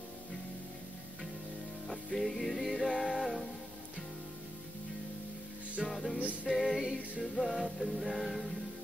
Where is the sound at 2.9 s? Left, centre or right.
Centre.